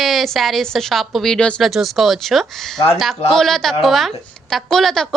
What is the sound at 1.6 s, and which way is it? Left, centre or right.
A woman's voice, centre.